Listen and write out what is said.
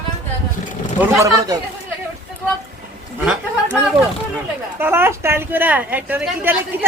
তারা স্টাইল করে একটা কিটারে।